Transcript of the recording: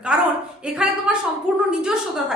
কারণ এখানে তোমার সম্পূর্ণ নিজস্বতা থাকে।